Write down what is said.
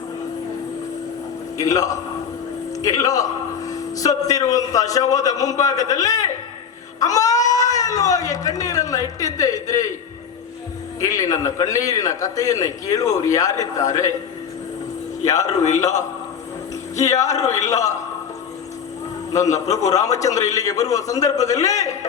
ಇಲ್ಲ ಇಲ್ಲ, ಸತ್ತಿರುವಂತ ಶವದ ಮುಂಭಾಗದಲ್ಲಿ ಅಮ್ಮ ಎನ್ನುವಾಗೆ ಕಣ್ಣೀರನ್ನ ಇಟ್ಟಿದ್ದೇ ಇದ್ರೆ ಇಲ್ಲಿ ನನ್ನ ಕಣ್ಣೀರಿನ ಕಥೆಯನ್ನ ಕೇಳುವವರು ಯಾರಿದ್ದಾರೆ? ಯಾರು ಇಲ್ಲ, ಯಾರು ಇಲ್ಲ. ನನ್ನ ಪ್ರಭು ರಾಮಚಂದ್ರ ಇಲ್ಲಿಗೆ ಬರುವ ಸಂದರ್ಭದಲ್ಲಿ.